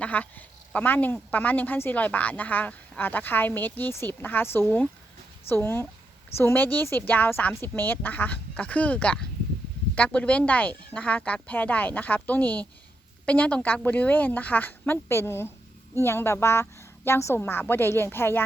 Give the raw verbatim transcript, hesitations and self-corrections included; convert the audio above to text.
นะคะ ประมาณหนึ่งประมาณ พันสี่ร้อย บาทนะคะอ่าตะไคร้เมตรยี่สิบนะคะ สูง สูงสูงเมตรยี่สิบยาว สามสิบ เมตรนะคะ ก็คือกะ กักบริเวณได้นะคะ กักแพได้นะคะ ตรงนี้ เป็นยังต้องกักบริเวณนะคะ มันเป็นอหยังแบบว่าย่างสมหมาบ่ได้เลี้ยงแพะอย่าง